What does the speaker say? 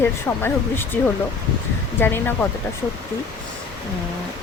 সময়ও বৃষ্টি হলো, জানি না কতটা সত্যি।